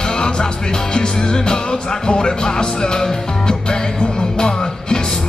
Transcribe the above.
Hugs, I spit kisses and hugs like 45 slug. Come back home to one kiss.